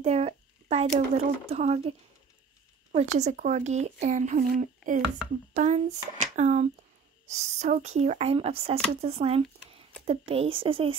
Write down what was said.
By their little dog, which is a corgi, and her name is Bunz. So cute. I'm obsessed with this slime. The base is a